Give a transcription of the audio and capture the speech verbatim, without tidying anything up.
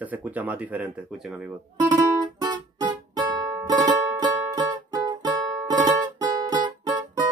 Ya se escucha más diferente, escuchen, amigos.